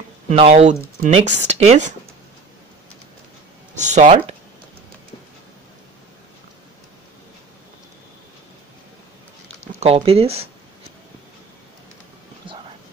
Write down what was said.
Now next is sort. Copy this.